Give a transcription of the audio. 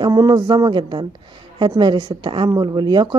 منظمة جدا. هتمارس التأمل واليقظة.